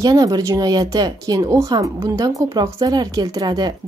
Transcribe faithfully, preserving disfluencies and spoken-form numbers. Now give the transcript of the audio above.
Yana bir jinoyati, keyin u ham bundan ko'proq zarar keltiradi.